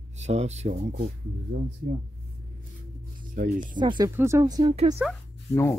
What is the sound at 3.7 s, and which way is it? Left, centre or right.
A woman's voice, centre.